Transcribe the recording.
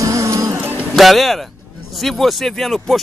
Galera, se você vier no posto